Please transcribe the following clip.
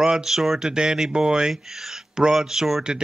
Broadsword to Danny Boy, broadsword to